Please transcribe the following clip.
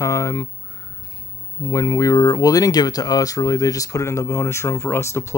Time when we were, well, they didn't give it to us really, they just put it in the bonus room for us to play.